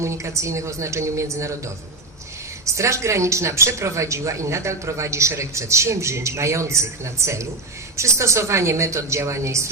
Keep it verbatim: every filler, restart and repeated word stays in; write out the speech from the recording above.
Komunikacyjnych o znaczeniu międzynarodowym. Straż Graniczna przeprowadziła i nadal prowadzi szereg przedsięwzięć mających na celu przystosowanie metod działania i